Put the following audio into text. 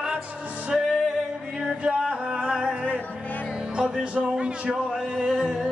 Watched the Savior die of his own choice.